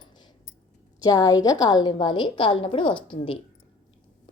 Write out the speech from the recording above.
జాయిగా కాలనివ్వాలి. కాలినప్పుడు వస్తుంది.